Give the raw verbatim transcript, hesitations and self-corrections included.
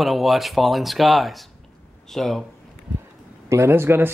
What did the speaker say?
Gonna watch Falling Skies. So Glenna's gonna